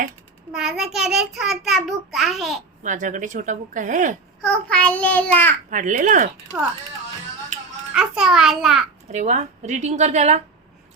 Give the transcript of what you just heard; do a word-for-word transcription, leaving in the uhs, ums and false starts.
माझ्याकडे छोटा बुक आहे. माझ्याकडे छोटा बुक आहे. हो, फाडलेला. फाडलेला? हो, असं वाला. अरे वा, रीडिंग कर त्याला.